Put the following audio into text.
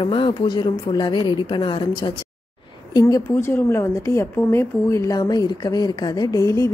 பூஜை ரூம் ஃபுல்லாகவே ரெடி பண்ண ஆரம்பிச்சாச்சு. இங்கே பூஜை ரூமில் வந்துட்டு எப்போவுமே பூ இல்லாமல் இருக்கவே இருக்காது. டெய்லி.